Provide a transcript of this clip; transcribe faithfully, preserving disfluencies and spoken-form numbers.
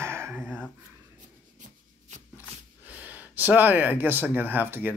Yeah. So I, I guess I'm gonna have to get